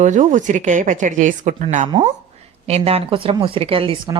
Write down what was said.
రోజు ఉసిరికాయ పచ్చడి చేసుకుంటున్నాము. నేను దానికోసం ఉసిరికాయలు తీసుకున్న.